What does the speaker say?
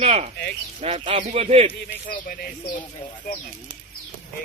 หน้านะตามภูมิประเทศ ที่ไม่เข้าไปในโซนของกล้องอะ